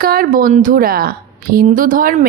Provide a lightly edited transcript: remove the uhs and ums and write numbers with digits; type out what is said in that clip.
নমস্কার বন্ধুরা, হিন্দু ধর্মে।